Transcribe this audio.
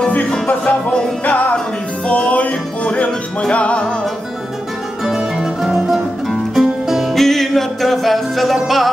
Vi que passava um carro e foi por ele esmagado. E na travessa da